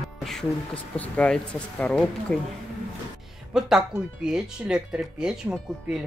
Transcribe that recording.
Шулька спускается с коробкой. Вот такую печь, электропечь мы купили.